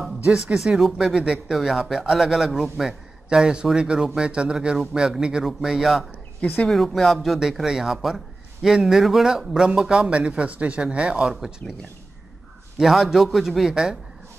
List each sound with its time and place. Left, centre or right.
0.2 s speech: centre
0.7 s a man's voice: centre
6.4 s speech: left
7.0 s a man's voice: centre
11.6 s speech: centre
12.7 s a man's voice: centre